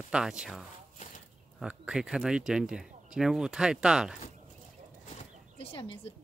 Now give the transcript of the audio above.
大桥啊，可以看到一点点。今天雾太大了。这下面是。